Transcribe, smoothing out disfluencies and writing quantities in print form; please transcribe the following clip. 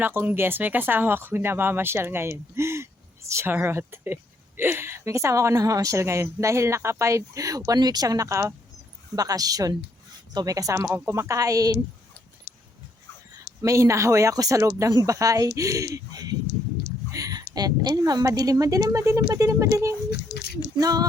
Akong guest, may kasama akong namamasyal ngayon. Charot. May kasama ko namamasyal ngayon. Dahil naka 5, one week siyang naka bakasyon. So may kasama akong kumakain. May inaway ako sa loob ng bahay. Ayan, ayan, madilim, madilim, madilim, madilim, madilim. No.